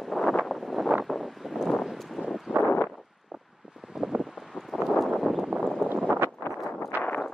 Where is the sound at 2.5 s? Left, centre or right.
Centre.